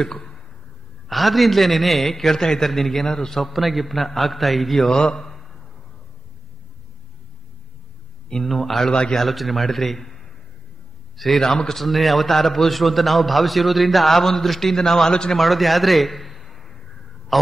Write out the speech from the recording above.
ಆದ್ರಿಂದಲೇನೆ ಕೇಳ್ತಾ ಇದ್ದಾರೆ, ನಿನಗೇನಾದ್ರು ಸ್ವಪ್ನ ಗಿಪ್ನ ಆಗ್ತಾ ಇದೆಯೋ? ಇನ್ನೂ ಆಳವಾಗಿ ಆಲೋಚನೆ ಮಾಡಿದ್ರೆ ಶ್ರೀರಾಮಕೃಷ್ಣನೇ ಅವತಾರ ಪುರುಷರು ಅಂತ ನಾವು ಭಾವಿಸಿರೋದ್ರಿಂದ ಆ ಒಂದು ದೃಷ್ಟಿಯಿಂದ ನಾವು ಆಲೋಚನೆ ಮಾಡೋದೇ ಆದ್ರೆ.